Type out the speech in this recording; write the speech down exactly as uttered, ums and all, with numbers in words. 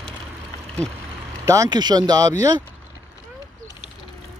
Dankeschön de abiye.